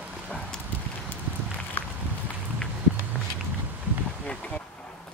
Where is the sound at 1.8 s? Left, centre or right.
Left.